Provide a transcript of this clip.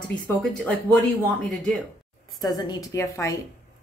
To be spoken to? Like, what do you want me to do? This doesn't need to be a fight.